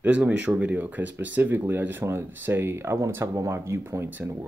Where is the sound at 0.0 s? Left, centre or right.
Centre.